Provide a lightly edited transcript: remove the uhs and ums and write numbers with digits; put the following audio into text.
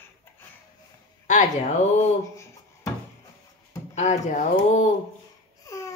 आ जाओ, आ जाओ।